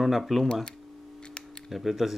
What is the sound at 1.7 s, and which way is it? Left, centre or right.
Speech, centre.